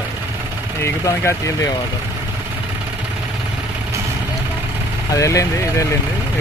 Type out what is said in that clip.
ఎగుతానికి తీయలు దిగవాలి. అది వెళ్ళింది, ఇది వెళ్ళింది.